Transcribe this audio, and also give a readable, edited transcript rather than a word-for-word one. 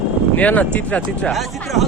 না না, চিত্রা চিত্রা।